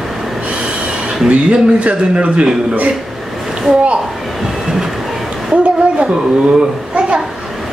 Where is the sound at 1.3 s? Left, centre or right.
Right.